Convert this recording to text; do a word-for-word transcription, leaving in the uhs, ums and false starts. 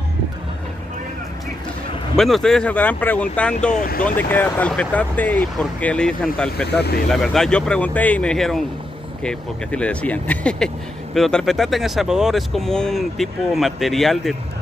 Bueno, ustedes se estarán preguntando dónde queda Talpetate y por qué le dicen Talpetate. La verdad, yo pregunté y me dijeron que porque así le decían. Pero Talpetate en El Salvador es como un tipo material de